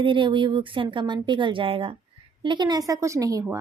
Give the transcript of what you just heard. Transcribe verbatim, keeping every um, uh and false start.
धीरे वू वुक्सियन का मन पिघल जाएगा, लेकिन ऐसा कुछ नहीं हुआ।